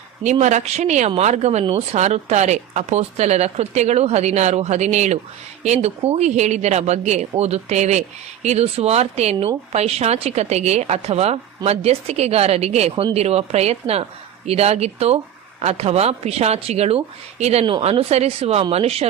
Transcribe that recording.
ನಿಮ್ಮ ರಕ್ಷಣೆಯ ಮಾರ್ಗವನ್ನು ಸಾರುತ್ತಾರೆ. ಅಪೋಸ್ತಲರ ಕೃತ್ಯಗಳು 16:17 ಎಂದು ಕೂಗಿ ಹೇಳಿದರ ಬಗ್ಗೆ ಓದುತ್ತೇವೆ. ಇದು ಸುವಾರ್ತೆಯನ್ನು ಪೈಶಾಚಿಕತೆಗೆ ಅಥವಾ ಮಧ್ಯಸ್ಥಿಕೆಗಾರರಿಗೆ ಹೊಂದಿರುವ ಪ್ರಯತ್ನ ಇದಾಗಿತ್ತೋ ಅಥವಾ ಪಿಶಾಚಿಗಳು ಇದನ್ನು ಅನುಸರಿಸುವ ಮನುಷ್ಯ.